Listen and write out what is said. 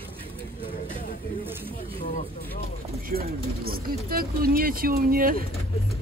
Так нечего мне.